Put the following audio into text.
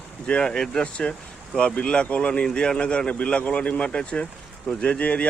જે એડ્રેસ છે, તો આ બિરલા કોલોની, ઇન્દિરાનગર અને બિરલા કોલોની માટે છે. તો જે જે એરિયા.